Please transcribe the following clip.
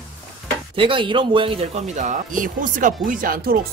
대강 이런 모양이 될 겁니다. 이 호스가 보이지 않도록.